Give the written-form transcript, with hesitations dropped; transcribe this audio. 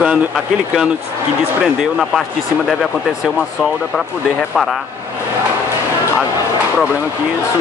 Aquele cano que desprendeu, na parte de cima deve acontecer uma solda para poder reparar o problema que